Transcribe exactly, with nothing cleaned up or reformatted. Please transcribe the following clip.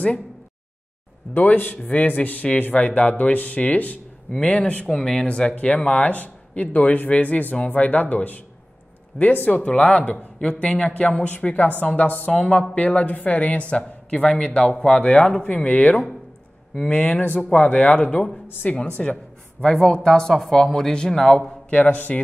dois vezes x vai dar dois x, menos com menos aqui é mais, e dois vezes um vai dar dois. Desse outro lado, eu tenho aqui a multiplicação da soma pela diferença, que vai me dar o quadrado do primeiro menos o quadrado do segundo. Ou seja, vai voltar à sua forma original, que era x.